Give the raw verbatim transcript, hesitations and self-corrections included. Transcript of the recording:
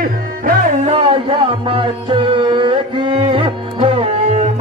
ప్రళయమచేగి.